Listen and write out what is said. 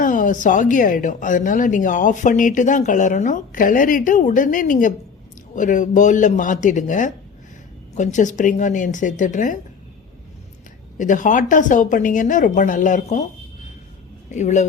சாகி ஆகிடும். அதனால் நீங்கள் ஆஃப் பண்ணிட்டு தான் கிளறணும். கிளறிட்டு உடனே நீங்கள் ஒரு பவுலில் மாற்றிடுங்க. கொஞ்சம் ஸ்ப்ரிங் ஆனியன் சேர்த்துடுறேன். இது ஹாட்டாக சர்வ் பண்ணிங்கன்னா ரொம்ப நல்லாயிருக்கும். இவ்வளவு.